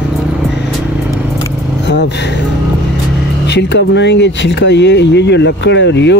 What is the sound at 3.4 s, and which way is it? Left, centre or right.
Speech, left.